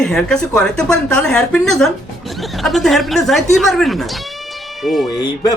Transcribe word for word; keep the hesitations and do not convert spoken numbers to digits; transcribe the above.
Hair কাছে করাইতে পারেন তাহলে হেয়ার পিনে যান, আপনি তো হেয়ার পিনে যাইতেই পারবেন না। ও এই।